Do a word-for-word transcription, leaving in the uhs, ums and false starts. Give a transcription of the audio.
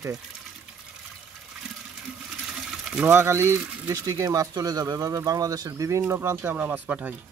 নোয়াখালী ডিস্ট্রিক্টে মাছ চলে যাবে। এভাবে বাংলাদেশের বিভিন্ন প্রান্তে আমরা মাছ পাঠাই।